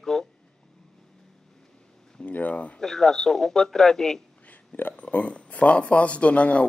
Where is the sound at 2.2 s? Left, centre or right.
Left.